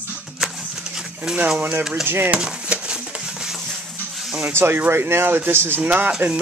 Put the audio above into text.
And now on every jam, I'm going to tell you right now that this is not a